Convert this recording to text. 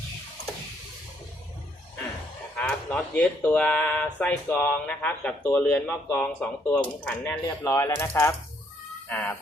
นะครับน็อตยึดตัวไส้กรองนะครับ กับตัวเรือนหม้อกรอง 2 ตัวผมขันแน่นเรียบร้อยแล้วนะครับ